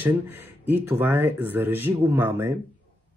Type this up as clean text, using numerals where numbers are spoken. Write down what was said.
И това е Зарежи го, маме.